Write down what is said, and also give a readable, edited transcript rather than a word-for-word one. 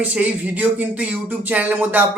সেই ভিডিও কিন্তু ইউটিউব চ্যানেলের মধ্যে আপলোড।